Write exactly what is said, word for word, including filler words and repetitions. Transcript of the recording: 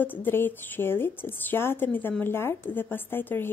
Drejt qiellit, zgjatemi dhe më lart dhe pastaj tërheqim.